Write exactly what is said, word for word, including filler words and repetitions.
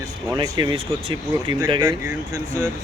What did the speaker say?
অনেককে মিস করছি, পুরো টিমটাকে। গ্রিন ফ্রেন্ডসের।